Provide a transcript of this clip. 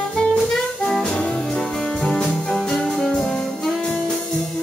(no speech)